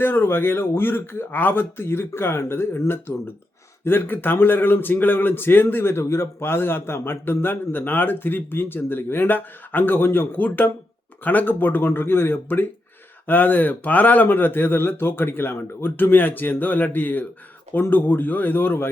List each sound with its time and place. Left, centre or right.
0.0 s a man's voice: left